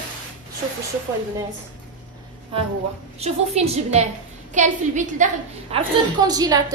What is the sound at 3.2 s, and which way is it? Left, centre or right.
A woman's voice, right.